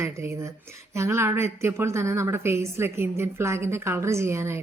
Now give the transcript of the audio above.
ആയിട്ടിരിക്കുന്നത്. ഞങ്ങൾ അവിടെ എത്തിയപ്പോൾ തന്നെ നമ്മുടെ ഫേസിലൊക്കെ ഇന്ത്യൻ ഫ്ലാഗിന്റെ കളർ ചെയ്യാനായിട്ട്.